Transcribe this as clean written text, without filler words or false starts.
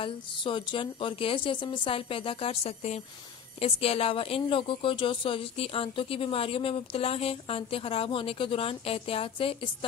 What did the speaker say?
सोजन और गैस जैसे मसाइल पैदा कर सकते हैं। इसके अलावा इन लोगों को जो सोजिश की आंतों की बीमारियों में मुब्तला हैं, आंतें ख़राब होने के दौरान एहतियात से।